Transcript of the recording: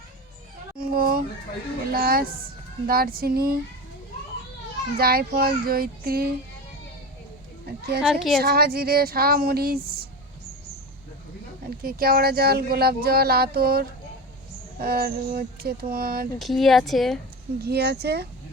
লবঙ্গ, এলাচ, দারচিনি, জায়ফল, জয়িত্রী, আর কি আছে? আর কি আছে? সাহা জিরে, সাহা মরিচ, আর কি কেওড়া জল, গোলাপ জল, আতর, আর হচ্ছে তোমার ঘি আছে। ঘি আছে।